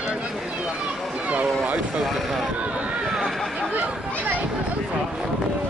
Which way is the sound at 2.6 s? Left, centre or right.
Right.